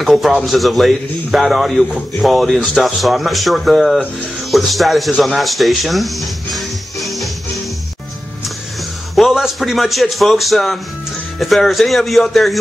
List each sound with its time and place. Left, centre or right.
0.0 s a man's voice: centre
9.3 s a man's voice: centre